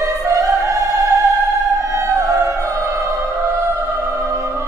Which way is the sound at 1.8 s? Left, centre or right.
Right.